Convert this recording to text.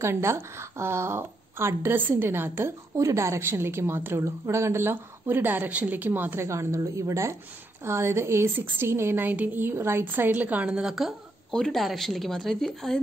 കണ്ട അഡ്രസ്സിന്റെ അകത്ത് ഒരു ഡയറക്ഷനിലേക്ക് മാത്രമേ ഉള്ളൂ. ഇവിടെ കണ്ടല്ലോ, ഒരു ഡയറക്ഷനിലേക്ക് മാത്രമേ കാണുന്നുള്ളൂ. ഇവിടെ അതായത് A16, A19 ഈ റൈറ്റ് സൈഡിൽ കാണുന്നതൊക്കെ ഒരു ഡയറക്ഷനിലേക്ക് മാത്രമേ. അതായത്.